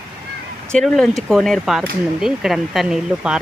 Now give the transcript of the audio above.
చెరువులోంచి కోనేరు పారుతుందండి. ఇక్కడంతా నీళ్లు.